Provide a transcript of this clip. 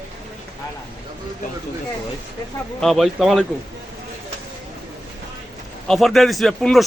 হ্যাঁ ভাই, আসসালামু আলাইকুম। অফার দিয়ে দিচ্ছি 1500।